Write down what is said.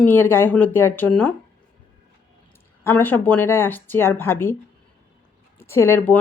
মেয়ের গায়ে হলুদ দেওয়ার জন্য। আমরা সব বোনেরাই আসছি আর ভাবি, ছেলের বোন।